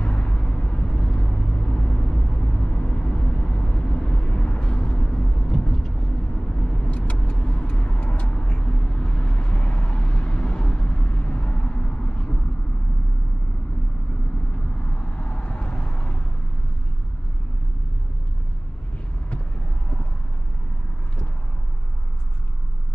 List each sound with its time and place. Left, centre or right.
0.0 s vehicle: left
14.8 s vehicle: left